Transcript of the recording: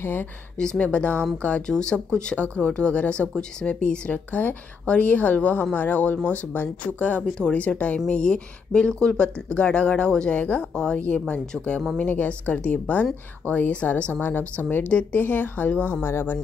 हैं, जिसमें बादाम, काजू, सब कुछ, अखरोट वगैरह सब कुछ इसमें पीस रखा है। और ये हलवा हमारा ऑलमोस्ट बन चुका है। अभी थोड़ी से टाइम में ये बिल्कुल गाढ़ा गाढ़ा हो जाएगा और ये बन चुका है। मम्मी ने गैस कर दी बंद और ये सारा सामान अब समेट देते हैं। हलवा हमारा बन।